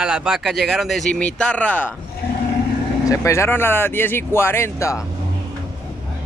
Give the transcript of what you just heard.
Las vacas llegaron de Cimitarra. Se empezaron a las 10:40.